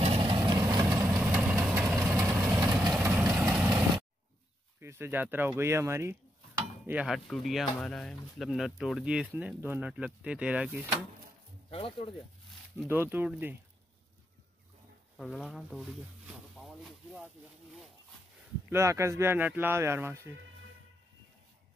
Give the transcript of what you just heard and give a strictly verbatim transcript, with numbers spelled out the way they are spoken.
फिर से यात्रा हो गई है हमारी। ये हाथ टूट गया हमारा है, मतलब नट तोड़ दिए इसने। दो नट लगते तेरह के इसमें। तोड़ दिया, दो तोड़ दिए, अगला कहाँ तोड़ गया। लो आकाश भी यार नट लाओ यार वहाँ से।